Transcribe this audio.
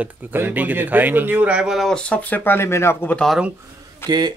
Guarantee के दिखाई नहीं। न्यू अराइवल है। और सबसे पहले मैंने आपको बता रहा हूँ कि।